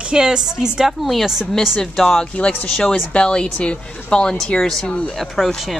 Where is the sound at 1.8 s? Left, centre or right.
Centre.